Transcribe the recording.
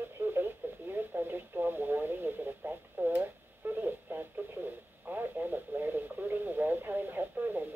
2 A severe thunderstorm warning is in effect for City of Saskatoon, RM of Laird including Waldheim, Hepburn and